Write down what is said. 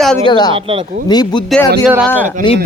అది కదా. మాట్లాడకు. నీ బుద్ధే అది కదరా. నీ.